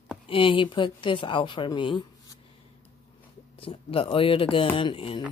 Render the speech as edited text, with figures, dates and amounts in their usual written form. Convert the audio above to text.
And he put this out for me. The oil the gun and